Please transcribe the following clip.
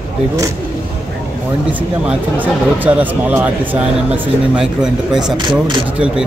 देखो, ONDC के माध्यम से बहुत सारा small artisan, MSME, micro enterprise सबको डिजिटल।